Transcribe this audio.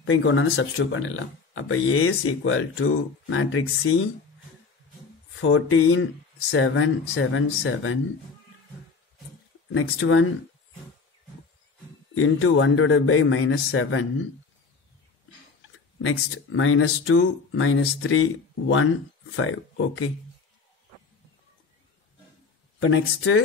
இப்போ இங்கே கொண்டு வந்து substitute பண்ணிடலாம். அப்போ A is equal to matrix C 14 7 7 7, next one into 1 divided by minus 7, next minus 2 minus 3 1 5. Okay, இப்போ next.